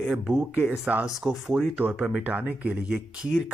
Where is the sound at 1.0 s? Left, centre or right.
Centre.